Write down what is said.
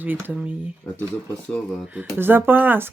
Звітом її. А то запасова, а то така. Запас.